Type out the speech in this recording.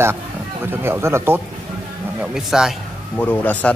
Một cái thương hiệu rất là tốt, thương hiệu Mitsai, model là Shadow.